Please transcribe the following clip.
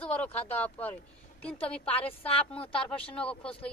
বড় খাওয়া দাওয়া পরে, কিন্তু আমি পারে চাপ মু তারপর সে নগো খোঁজ লই।